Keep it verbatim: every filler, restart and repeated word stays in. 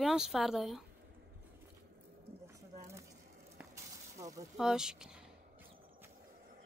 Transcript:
بیرم فردا یا. دست در نکنه. هاش.